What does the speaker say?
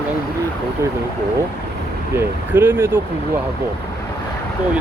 강물이 도도히 흐르고, 예, 그럼에도 불구하고 또.